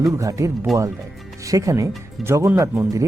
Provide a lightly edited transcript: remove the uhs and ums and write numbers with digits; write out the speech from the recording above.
বালুরঘাটের বোয়ালদায়। সেখানে জগন্নাথ মন্দিরে।